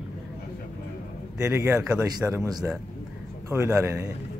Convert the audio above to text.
Delege arkadaşlarımızla oylarını.